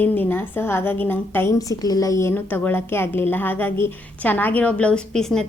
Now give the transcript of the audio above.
ದಿನ. ಸೊ ಹಾಗಾಗಿ ನಂಗೆ ಟೈಮ್ ಸಿಕ್ಕಲಿಲ್ಲ, ಏನೂ ತಗೊಳ್ಳೋಕ್ಕೆ ಆಗಲಿಲ್ಲ. ಹಾಗಾಗಿ ಚೆನ್ನಾಗಿರೋ ಬ್ಲೌಸ್ ಪೀಸ್ನೇ.